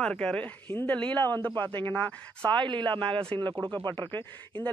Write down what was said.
இருக்கார். இந்த லீலா வந்து பார்த்தீங்கன்னா சாய் லீலா மேகசினில் கொடுக்கப்பட்டிருக்கு. இந்த